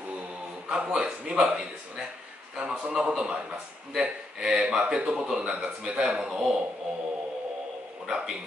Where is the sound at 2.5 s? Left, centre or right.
Centre.